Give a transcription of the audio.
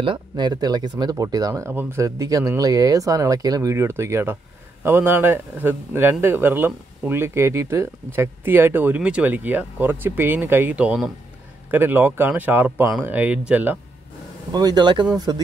നേരത്തെ ഇളക്കിയ സമയത്ത് പൊട്ടിയതാണ്. അപ്പം ശ്രദ്ധിക്കുക, നിങ്ങൾ ഏത് സാധനം ഇളക്കിയാലും വീഡിയോ എടുത്ത് വയ്ക്കുക കേട്ടോ. അപ്പോൾ നാളെ രണ്ട് വിരലും ഉള്ളിൽ കയറ്റിയിട്ട് ശക്തിയായിട്ട് ഒരുമിച്ച് വലിക്കുക. കുറച്ച് പെയിൻ കൈ തോന്നും, കാര്യം ലോക്കാണ്, ഷാർപ്പാണ്, എഡ്ജല്ല. അപ്പം ഇത് ഇളക്കുന്നത്.